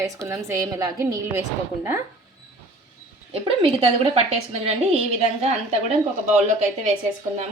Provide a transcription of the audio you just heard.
వేసుకుందాం సేమ్ ఇలాగే నీళ్ళు వేసుకోకుండా. ఇప్పుడు మిగతాది కూడా పట్టేసుకుందాం చూడండి. ఈ విధంగా అంతా కూడా ఇంకొక బౌల్లోకి అయితే వేసేసుకుందాము.